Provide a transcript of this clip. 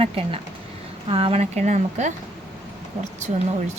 ആവണക്കെണ്ണ നമുക്ക് കുറച്ചൊന്ന് ഒഴിച്ചു.